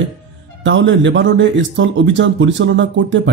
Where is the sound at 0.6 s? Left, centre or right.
Right.